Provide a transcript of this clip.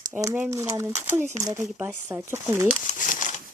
MM이라는 초콜릿인데 되게 맛있어요, 초콜릿.